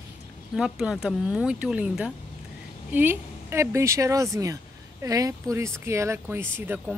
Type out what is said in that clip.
Uma planta muito linda e é bem cheirosinha. É por isso que ela é conhecida como